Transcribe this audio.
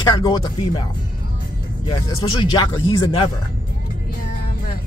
Can't go with a female. Yes, especially Jacqueline. He's a never. Yeah, but.